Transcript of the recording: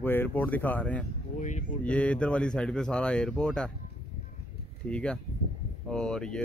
वो एयरपोर्ट दिखा रहे हैं, ये इधर वाली साइड पे सारा एयरपोर्ट है, ठीक है। और ये।